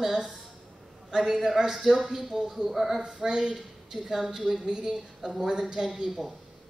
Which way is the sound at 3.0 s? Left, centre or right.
Right.